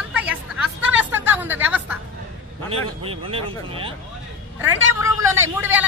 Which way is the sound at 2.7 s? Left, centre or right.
Centre.